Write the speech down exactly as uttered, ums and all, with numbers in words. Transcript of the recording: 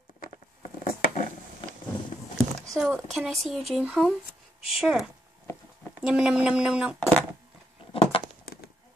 So, can I see your dream home? Sure. Num num num num num.